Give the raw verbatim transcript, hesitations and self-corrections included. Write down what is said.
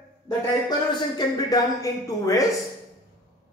The type conversion can be done in two ways.